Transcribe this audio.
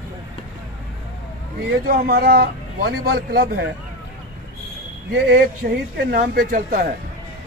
ये जो हमारा वॉलीबॉल क्लब है, ये एक शहीद के नाम पे चलता है।